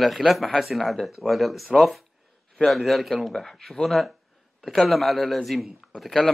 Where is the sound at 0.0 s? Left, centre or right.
Centre.